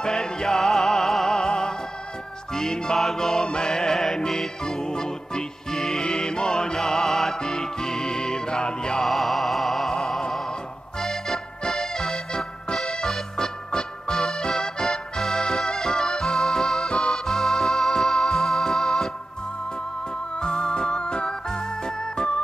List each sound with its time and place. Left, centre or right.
0.0 s music: centre
9.0 s music: centre
11.0 s accordion: centre
12.7 s music: centre
20.3 s organ: centre